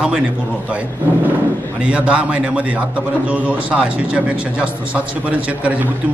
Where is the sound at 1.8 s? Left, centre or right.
Centre.